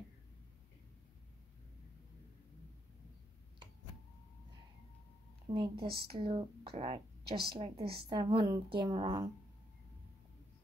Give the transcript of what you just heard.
Make this look like just like this. That one came wrong.